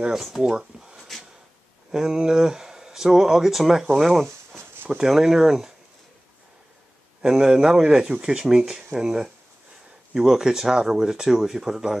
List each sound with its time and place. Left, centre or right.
0.4 s speech: centre
0.9 s a sound: centre
1.9 s speech: centre
7.2 s speech: centre